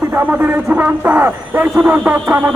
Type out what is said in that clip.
আমাদের এই জীবনটা হচ্ছে আমাদের।